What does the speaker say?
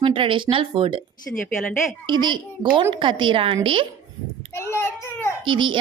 Traditional food. చెప్పాలంటే ఇది గోండ్ కతీరా అండి. ఇది.